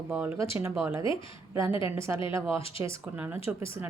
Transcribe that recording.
బౌల్గా, చిన్న బౌల్ అది, దాన్ని 2 సార్లు ఇలా వాష్ చేసుకున్నాను. చూపిస్తున్నా.